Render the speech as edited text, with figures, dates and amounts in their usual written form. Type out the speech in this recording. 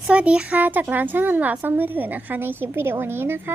สวัสดีค่ะ จากร้านช่างอันวาซ่อมมือถือนะคะ ในคลิปวิดีโอนี้นะคะ